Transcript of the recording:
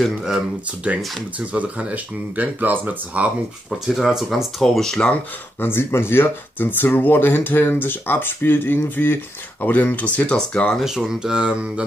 Zu denken, beziehungsweise keine echten Denkblasen mehr zu haben und spaziert dann halt so ganz traurig lang. Und dann sieht man hier den Civil War, der hinter ihnen sich abspielt irgendwie, aber den interessiert das gar nicht und dann